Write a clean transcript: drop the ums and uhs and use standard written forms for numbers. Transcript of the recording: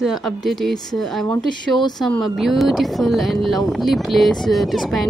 Update is I want to show some beautiful and lovely place to spend.